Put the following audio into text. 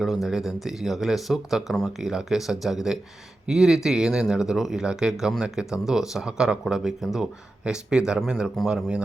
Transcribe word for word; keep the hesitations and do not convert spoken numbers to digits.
ನಡೆಯದಂತೆ ಈಗಾಗಲೇ ಸೂಕ್ತ ಕ್ರಮಕ್ಕೆ ಇಲಾಖೆ ಸಜ್ಜಾಗಿದೆ. ಈ ರೀತಿ ಏನೇ ನಡೆದರೂ ಇಲಾಖೆ ಗಮನಕ್ಕೆ ತಂದು ಸಹಕಾರ ಕೊಡಬೇಕೆಂದು ಎಸ್ಪಿ ಧರ್ಮೇಂದ್ರ ಕುಮಾರ್ ಮೀನಾ.